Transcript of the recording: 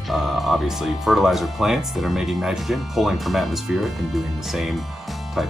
Obviously fertilizer plants that are making nitrogen, pulling from atmospheric and doing the same type